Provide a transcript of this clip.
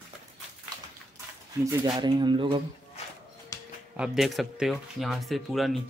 नीचे जा रहे हैं हम लोग अब। आप देख सकते हो यहाँ से पूरा नीचे।